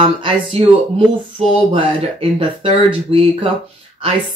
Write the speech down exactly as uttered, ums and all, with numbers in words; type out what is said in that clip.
Um, as you move forward in the third week, I